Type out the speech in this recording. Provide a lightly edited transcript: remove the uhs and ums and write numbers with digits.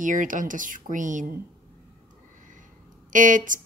Appeared on the screen. It